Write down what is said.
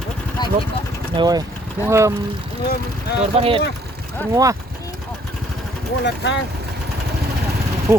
รถ โดย ลุงเฮิม ลุงเฮิม เกิดอุบัติเหตุ งัว งัวลัดทาง ผู้